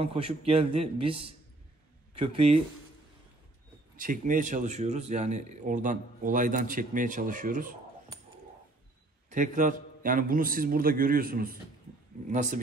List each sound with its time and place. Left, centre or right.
0.0 s a man's voice: centre
3.9 s speech: right
9.3 s speech: right